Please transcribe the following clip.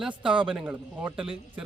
സ്ഥാപനങ്ങളും ഹോട്ടല്, ചെറിയ